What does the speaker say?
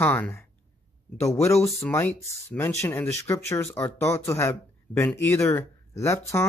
The widow's mites mentioned in the scriptures are thought to have been either lepton